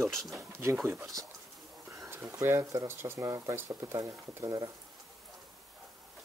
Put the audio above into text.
Widoczne. Dziękuję bardzo. Dziękuję. Teraz czas na Państwa pytania do trenera.